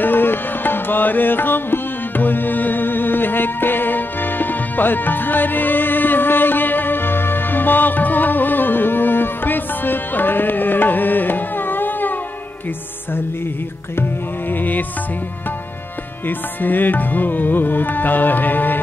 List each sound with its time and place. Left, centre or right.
0.0 s music: left
14.5 s music: left
16.3 s music: left